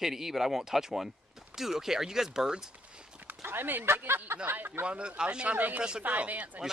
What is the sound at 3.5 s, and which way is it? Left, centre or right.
Speech, right.